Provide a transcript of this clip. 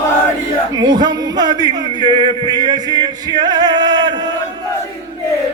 മുഹമ്മദിന്റെ പ്രിയ ശിഷ്യർ.